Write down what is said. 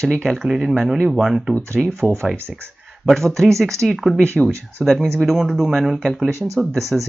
Calculated manually 1, 2, 3, 4, 5, 6. But for 360 it could be huge. So that means we don't want to do manual calculation. So this is